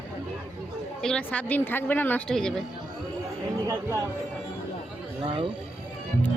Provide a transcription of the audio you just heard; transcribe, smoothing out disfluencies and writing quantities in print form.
এগুলো 7 দিন থাকবে না, নষ্ট হয়ে যাবে। লাউ।